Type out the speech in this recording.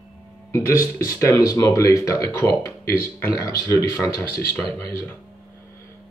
This stems my belief that the Crop is an absolutely fantastic straight razor.